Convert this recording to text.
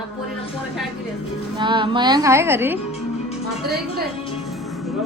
पोरीला पोरं शाळेत गेली असतील. हा, मयंक आहे घरी. म्हातारे कुठे?